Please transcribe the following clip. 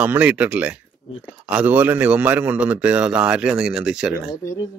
നമ്മളെ ഇട്ടിട്ടില്ലേ, അതുപോലെ തന്നെ ഇവന്മാരും കൊണ്ടുവന്നിട്ട് അത് ആരുടെയാണെന്ന് ഇങ്ങനെ തിരിച്ചറിയണേ?